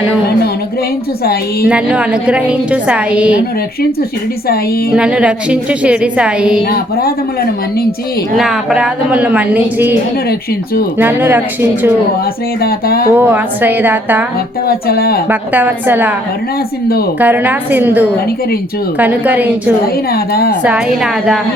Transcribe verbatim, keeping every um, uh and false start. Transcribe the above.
నన్ను అనుగ్రహించు సాయి. నన్ను అనుగ్రహించు సాయి. నన్ను రక్షించు షిరిడి సాయి. నన్ను రక్షించు షిరిడి సాయి. నా అపరాధములను మన్నించి నా అపరాధములను మన్నించి నన్ను రక్షించు. నన్ను రక్షించు. ఓ ఆశ్రయదాత, ఓ ఆశ్రయదాత, భక్తవత్సల, భక్తవత్సల, కరుణాసింధు, కరుణా సింధు, కనికరించు. కనుకరించు. సాయినాథ, సాయినాథ.